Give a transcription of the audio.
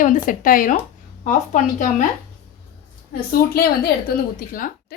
வந்து செட் ஆயிரும். ஆஃப் பண்ணிக்காமல் சூட்லேயே வந்து எடுத்து வந்து ஊற்றிக்கலாம்.